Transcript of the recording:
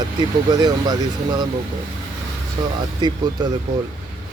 அத்தி பூக்கிறதே ரொம்ப அதிசயமாக தான் பூக்கும். ஸோ அத்தி பூத்தது போல்.